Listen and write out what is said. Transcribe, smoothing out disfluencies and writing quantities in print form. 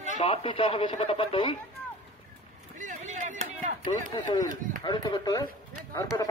Short பிச்சாக வீசப்பட்ட பந்தை திசையில் அடித்துவிட்டு அற்புதமான.